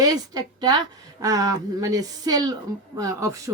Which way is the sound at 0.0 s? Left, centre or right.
Centre.